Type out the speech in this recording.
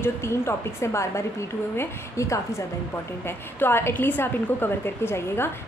जो तीन टॉपिक्स हैं बार बार रिपीट हुए हुए हैं, ये काफ़ी ज़्यादा इंपॉर्टेंट है, तो एटलीस्ट आप इनको कवर करके जाइएगा।